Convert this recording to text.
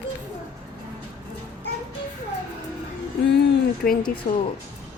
24.